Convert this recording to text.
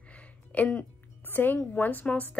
In saying one small step.